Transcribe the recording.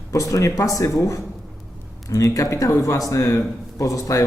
Po stronie pasywów kapitały własne pozostają.